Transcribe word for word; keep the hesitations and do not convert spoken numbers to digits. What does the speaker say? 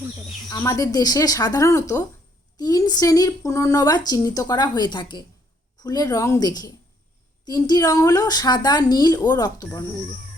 আমাদের দেশে সাধারণত তিন শ্রেণীর পুনর্নবা চিহ্নিত করা হয়ে থাকে ফুলের রং দেখে। তিনটি রং হলো সাদা, নীল ও রক্তবর্ণ।